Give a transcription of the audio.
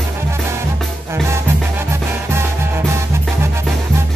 (no speech)